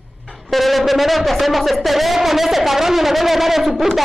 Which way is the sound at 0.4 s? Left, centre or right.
Centre.